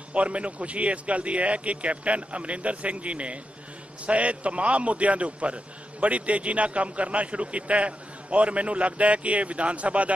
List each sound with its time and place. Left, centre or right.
0.1 s a man's voice: right